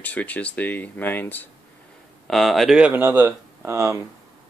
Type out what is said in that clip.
Which switches the mains. I do have another